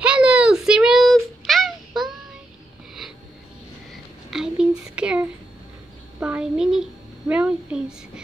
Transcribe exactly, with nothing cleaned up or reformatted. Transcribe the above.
Hello, Zeros! Hi, bye! I've been scared by many really things.